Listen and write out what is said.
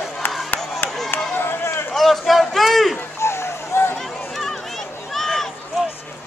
All right, let's go, D!